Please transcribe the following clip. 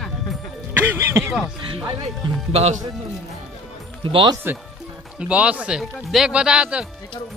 Boss, boss, boss से देख बता तो।